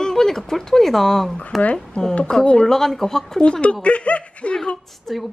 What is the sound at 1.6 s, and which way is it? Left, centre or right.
Speech, left.